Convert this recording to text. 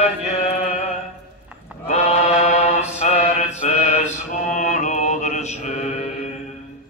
Bo serce z bólu drży.